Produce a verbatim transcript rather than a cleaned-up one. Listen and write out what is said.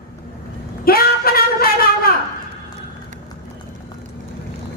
हे आपण अनुभव हवा.